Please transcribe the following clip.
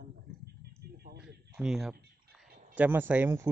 นี่ครับ จะมาใส่มังคุด